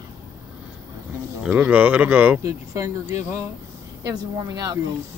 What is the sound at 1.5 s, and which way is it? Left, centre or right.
Speech, right.